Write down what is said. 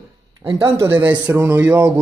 Intanto deve essere uno yogurt.